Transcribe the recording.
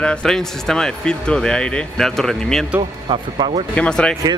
Trae un sistema de filtro de aire de alto rendimiento, Power. ¿Qué más trae?